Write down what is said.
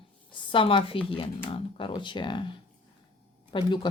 Сама офігенна. Ну, короче, падлюка.